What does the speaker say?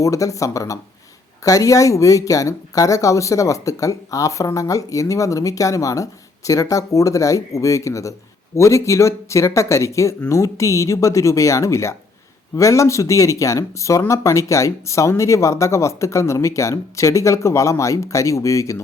കൂടുതൽ സംഭരണം. കരിയായി ഉപയോഗിക്കാനും കരകൗശല വസ്തുക്കൾ, ആഭരണങ്ങൾ എന്നിവ നിർമ്മിക്കാനുമാണ് ചിരട്ട കൂടുതലായും ഉപയോഗിക്കുന്നത്. 1 കിലോ ചിരട്ടക്കരിക്ക് 120 രൂപയാണ് വില. വെള്ളം ശുദ്ധീകരിക്കാനും സ്വർണ്ണപ്പണിക്കായും സൗന്ദര്യവർദ്ധക വസ്തുക്കൾ നിർമ്മിക്കാനും ചെടികൾക്ക് വളമായും കരി ഉപയോഗിക്കുന്നു.